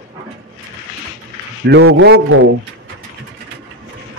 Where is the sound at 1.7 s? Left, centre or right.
Right.